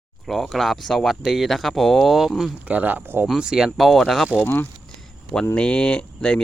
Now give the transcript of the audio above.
ขอกราบสวัสดีนะครับผมกระผมเซียนโป้นะครับผม วันนี้ได้มี